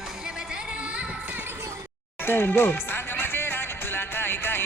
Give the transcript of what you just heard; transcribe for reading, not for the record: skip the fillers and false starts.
Seven, go.